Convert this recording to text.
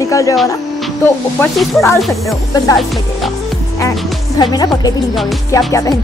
निकल रहे हो ना तो ऊपर से इसको डाल सकते हो, बिंदास लगेगा। एंड घर में ना पकड़े भी नहीं जाओगे कि आप क्या पहन।